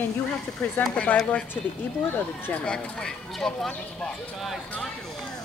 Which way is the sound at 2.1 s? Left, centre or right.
Left.